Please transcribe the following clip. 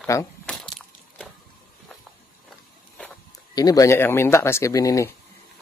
Kang. Ini banyak yang minta rice cabin ini.